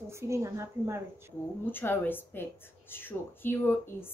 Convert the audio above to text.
Fulfilling and happy marriage. Mutual respect stroke hero.